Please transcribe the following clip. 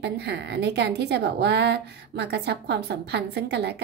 ปัญหาในการที่จะแบบว่ามากระชับความสัมพันธ์ซึ่งกันและกัน